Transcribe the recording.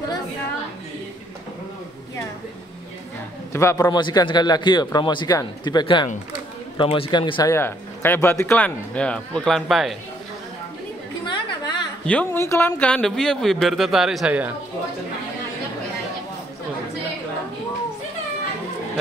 Terus ya. Coba promosikan sekali lagi ya, promosikan, dipegang. Promosikan ke saya. Kayak buat iklan, ya, iklan pai. Gimana, Pak? Yo iklankan, tapi ya biar tertarik saya.